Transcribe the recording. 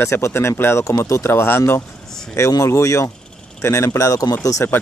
Gracias por tener empleados como tú trabajando. Es un orgullo tener empleados como tú ser parte.